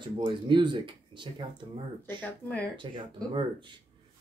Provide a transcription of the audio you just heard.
Your boy's music and check out the merch. Check out the merch. Check out the merch.